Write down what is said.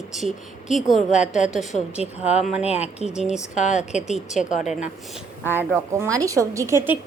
দিচ্ছি। কী করবো, এত এত সবজি খাওয়া মানে একই জিনিস খাওয়া খেতে ইচ্ছে করে না। আর রকমারি সবজি খেতে।